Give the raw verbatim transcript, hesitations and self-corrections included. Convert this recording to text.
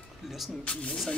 流行颜色。